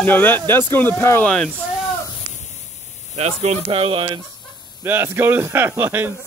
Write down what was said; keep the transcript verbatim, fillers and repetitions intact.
No, that, that's going to the power lines. That's going to the power lines. That's going to the power lines.